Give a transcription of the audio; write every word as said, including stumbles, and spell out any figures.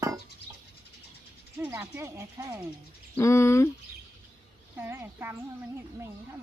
คือหลับเจ๊แค่ อืม แต่กรรมมันเห็นmình.